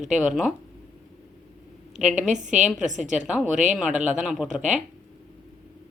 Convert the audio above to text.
வரணும். ரெண்டுமே same procedure தான், ஒரே மாடலில் தான் நான் போட்டிருக்கேன்.